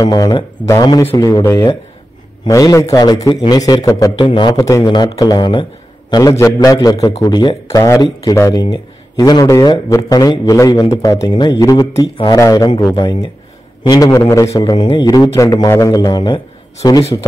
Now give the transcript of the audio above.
தாமணி சுழியுடைய மயிலை காளைக்கு இணை சேர்க்கப்பட்டு 45 நாட்களான நல்ல ஜெட் பிளாக்ல இருக்கக்கூடிய காரி கிடாரிங்க. இதனுடைய விற்பனை விலை வந்து பார்த்தீங்கன்னா 26,000 ரூபாய்ங்க. மீண்டும் ஒரு முறை சொல்றேனுங்க, 22 மாதங்களான சுழி சுத்தம்.